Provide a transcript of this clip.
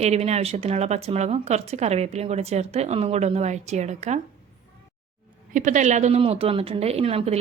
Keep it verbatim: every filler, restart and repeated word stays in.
എരിവിന് ആവശ്യത്തിനുള്ള പച്ചമുളകും കുറച്ച് കറിവേപ്പിലയും കൂടെ ചേർത്ത് ഒന്നും കൂടെ ഒന്ന് വഴറ്റിയെടുക്കാം. ഇപ്പോൾ ഇതെല്ലാതൊന്ന് മൂത്ത് വന്നിട്ടുണ്ട്. ഇനി നമുക്കിതിൽ